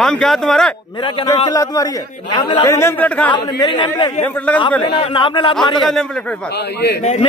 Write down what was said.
नाम क्या है तुम्हारा? मेरा क्या नाम? लात मारी है? तेरी नेम प्लेट कहाँ है? आपने मेरी name plate लगा पहले। आपने लात मारी है। Name plate.